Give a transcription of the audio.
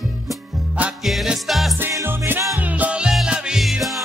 A quien estás iluminándole la vida.